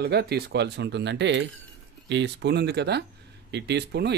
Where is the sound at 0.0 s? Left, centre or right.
Right.